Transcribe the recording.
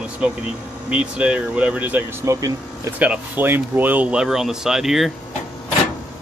To smoke any meats today or whatever it is that you're smoking. It's got a flame broil lever on the side here.